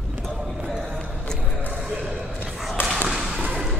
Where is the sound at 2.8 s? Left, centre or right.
Left.